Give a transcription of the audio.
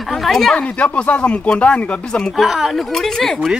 Combine it hapo sasa mko ndani kabisa mko. Ah, nikuulize. Nikuulize.